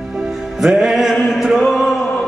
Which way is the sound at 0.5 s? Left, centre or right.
Centre.